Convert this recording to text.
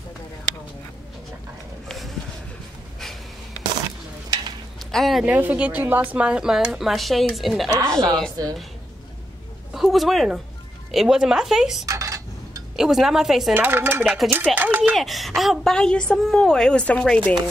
I got at home in the ice. I never forget you lost my shades in the ocean. I lost them. Who was wearing them? It wasn't my face. It was not my face, and I remember that because you said, oh yeah, I'll buy you some more. It was some Ray-Bans.